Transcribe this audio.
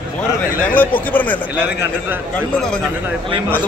ഞങ്ങൾ പൊക്കി പറഞ്ഞല്ല, എല്ലാവരും കണ്ടിട്ട് കണ്ണ് നിറഞ്ഞു. കണ്ടിട്ട് അഭിപ്രായം. അത്.